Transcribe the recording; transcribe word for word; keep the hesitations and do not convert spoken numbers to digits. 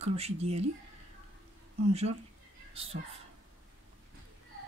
الكروشي ديالي ونجر الصوف.